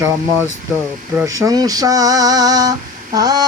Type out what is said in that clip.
সমস্ত প্রশংসা।